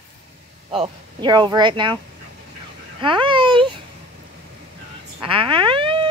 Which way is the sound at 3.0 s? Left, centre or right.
Centre.